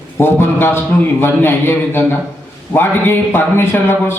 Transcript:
Open కాస్ట్లు ఇవన్నీ అయ్యే విధంగా వాటికి పర్మిషన్ల కోసం.